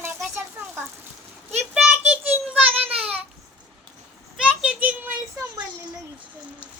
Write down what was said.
नाही कशाला सांगू का? ही पॅकेजिंग बघा ना, पॅकेजिंग मध्ये संभळले लगेच.